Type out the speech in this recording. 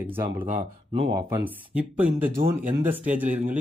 Example தான் no offence. இப்போ இந்த ஜோன் எந்த ஸ்டேஜில் இருக்குன்னு சொல்லி.